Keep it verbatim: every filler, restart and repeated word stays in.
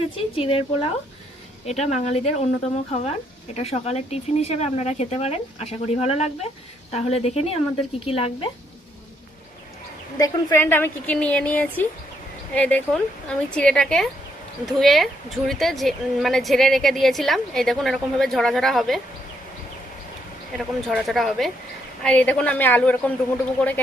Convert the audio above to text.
চিড়ের পোলাও, এটা বাঙালিদের অন্যতম খাবার। এটা সকালের টিফিন হিসেবে আপনারা খেতে পারেন, আশা করি ভালো লাগবে। তাহলে দেখে নিই আমাদের কি কি লাগবে। দেখুন ফ্রেন্ড, আমি কি কি নিয়ে নিয়েছি। এই দেখুন, আমি চিড়েটাকে ধুয়ে ঝুড়িতে মানে ঝেড়ে রেখে দিয়েছিলাম। এই দেখুন, এরকমভাবে ঝরা ঝরা হবে, এরকম ঝরা ঝরা হবে। আর এই দেখুন, আমি আলু এরকম ডুমু ডুমু করে।